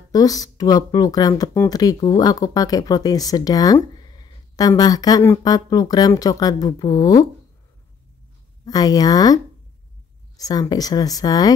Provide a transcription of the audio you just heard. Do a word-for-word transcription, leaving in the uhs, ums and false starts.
seratus dua puluh gram tepung terigu, aku pakai protein sedang. Tambahkan empat puluh gram coklat bubuk. Ayak sampai selesai.